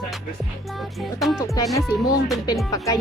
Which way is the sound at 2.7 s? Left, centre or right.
Centre.